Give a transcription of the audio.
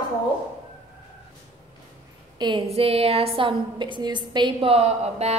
And there are some newspaper about.